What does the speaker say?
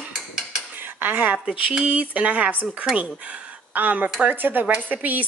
I have the cheese and I have some cream. Refer to the recipes.